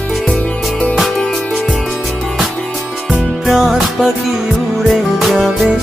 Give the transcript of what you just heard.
প্রাণ পাখি উড়ে যাবে।